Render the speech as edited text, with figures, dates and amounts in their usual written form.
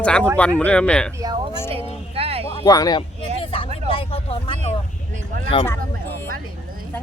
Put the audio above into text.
สนามฟุตบอลหมดเลยครับแม่ เดี๋ยวมันเล่นใกล้ กว้างเลยครับ เนี่ยที่30ไร่เขาถอนมันออก เล่นว่า ครับ มาเล่นเลย